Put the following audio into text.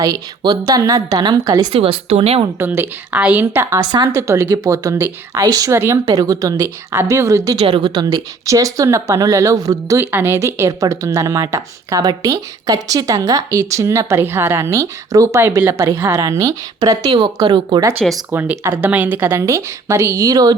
వద్దన్న ధనం కలిసి వస్తూనే ఉంటుంది. ఆ ఇంట అశాంతి తొలగిపోతుంది, ఐశ్వర్యం పెరుగుతుంది, అభివృద్ధి జరుగుతుంది, చేస్తున్న పనులలో వృద్ధి అనేది ఏర్పడుతుందన్నమాట. కాబట్టి ఖచ్చితంగా ఈ చిన్న పరిహారాన్ని, రూపాయి బిళ్ళ పరిహారాన్ని ప్రతి ఒక్కరూ కూడా చేసుకోండి. అర్థమైంది కదండి. మరి ఈరోజు.